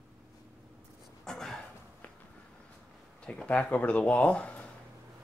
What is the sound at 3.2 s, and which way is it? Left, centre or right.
Speech, centre.